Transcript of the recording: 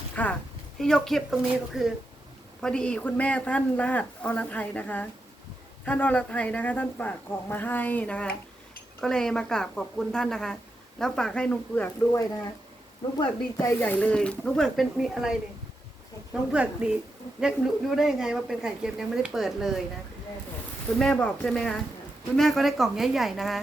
ค่ะ ที่ยกคลิปตรงนี้ก็คือ พอดีคุณแม่ท่านรหัสอรไทยนะคะ ท่านอรไทยนะคะ ท่านฝากของมาให้นะคะ ก็เลยมากราบขอบคุณท่านนะคะ แล้วฝากให้หนุ่มเผือกด้วยนะคะหนุ่มเผือกดีใจใหญ่เลยหนุ่มเผือกเป็นมีอะไรเนี่ยน้องเผือกดียังรู้ได้ยังไงว่าเป็นไข่เค็มยังไม่ได้เปิดเลยนะคุณแม่บอกใช่ไหมคะคุณแม่ก็ได้กล่องใหญ่ๆนะคะ